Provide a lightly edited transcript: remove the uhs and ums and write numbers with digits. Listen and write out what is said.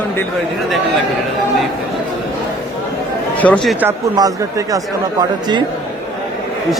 Delivery দিলে দেখেন লাগবে। সরাসরি চাঁদপুর মাছঘাট থেকে আজকে আমরা পাঠাচ্ছি।